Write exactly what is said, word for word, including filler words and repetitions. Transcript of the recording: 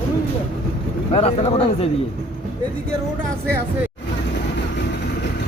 ভাই, রাস্তাটা কোথায় গেছে এদিকে? এদিকে রোড আছে আছে।